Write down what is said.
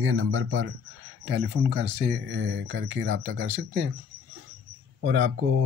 गए नंबर पर टेलीफोन करके राब्ता कर सकते हैं और आपको।